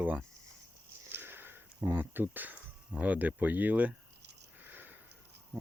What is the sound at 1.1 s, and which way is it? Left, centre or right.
Sniff, right.